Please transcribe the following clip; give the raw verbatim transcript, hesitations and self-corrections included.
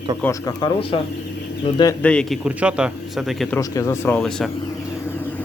Какашка хороша. Ну, де, деякі курчата все-таки трошки засралися.